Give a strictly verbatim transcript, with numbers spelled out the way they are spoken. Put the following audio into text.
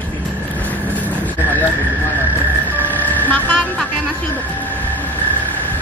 Makan pakai nasi uduk.